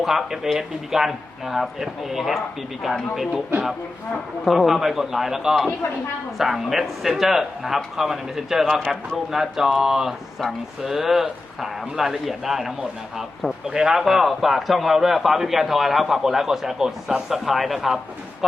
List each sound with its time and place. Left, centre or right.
0.0 s a man's voice: centre
4.4 s a man's voice: centre
8.6 s speech: centre
8.9 s a man's voice: centre